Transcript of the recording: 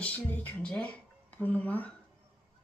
Şimdi ilk önce burnuma.